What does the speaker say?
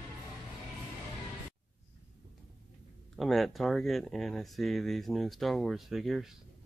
I'm at Target and I see these new Star Wars figures.